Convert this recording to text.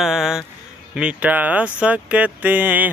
मिटा सकते।